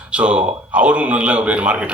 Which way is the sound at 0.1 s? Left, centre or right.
Right.